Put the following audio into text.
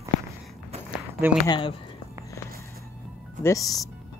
Then we have this.